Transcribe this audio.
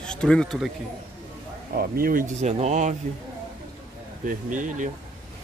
Destruindo tudo aqui. Ó, 1019, vermelha.